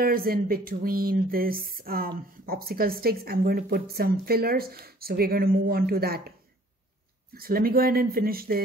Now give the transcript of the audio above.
In between this popsicle sticks, I'm going to put some fillers. So we're going to move on to that. So let me go ahead and finish this.